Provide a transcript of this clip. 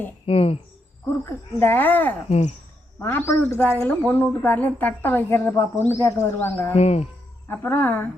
ம். குறுக்கு இந்த ம். மாப்பிள்ளை வீட்டுக்காரர்களும் பொண்ணு வீட்டுக்காரர்களும் தட்டை வைக்கிறதுப்பா, பொண்ணு கேட்க வருவாங்க. ம். அப்புறம்.